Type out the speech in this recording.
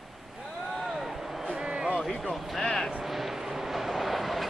Oh, he go fast.